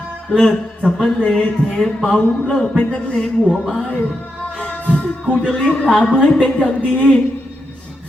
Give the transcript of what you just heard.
เลิกสำมะเลเทเมาเลิกเป็นนักเลงหัวไม้ กูจะเลี้ยงหลานมึงให้เป็นอย่างดี